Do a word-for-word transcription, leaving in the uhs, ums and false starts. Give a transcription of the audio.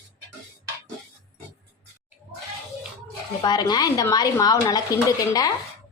இது பாருங்கள், இந்த மாதிரி மாவு நல்லா கிண்டு கிண்ட.